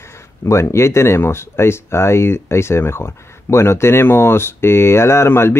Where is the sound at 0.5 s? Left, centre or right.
Left.